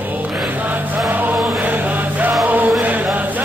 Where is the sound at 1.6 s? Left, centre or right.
Right.